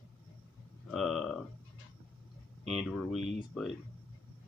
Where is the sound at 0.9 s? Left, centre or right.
Centre.